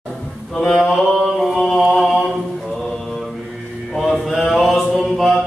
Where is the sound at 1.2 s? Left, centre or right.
Centre.